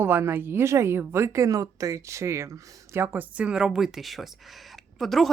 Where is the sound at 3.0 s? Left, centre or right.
Right.